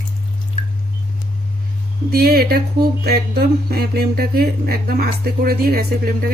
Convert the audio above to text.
দিয়ে এটা খুব একদম ফ্লেমটাকে একদম আস্তে করে দিয়ে গ্যাসের ফ্লেমটাকে।